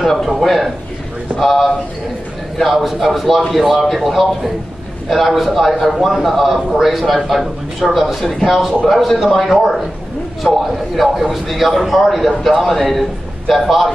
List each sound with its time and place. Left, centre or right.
0.0 s a man's voice: centre
10.4 s a man's voice: left
11.0 s a man's voice: centre